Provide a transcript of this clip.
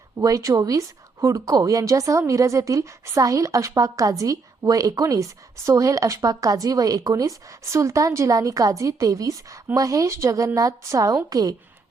वय 24, हुडको यांच्यासह मिरज येथील साहिल अशफाक काझी वय 19, सोहेल अशफाक काझी वय 19, सुलतान जिलानी काझी 23, महेश जगन्नाथ साळुंके.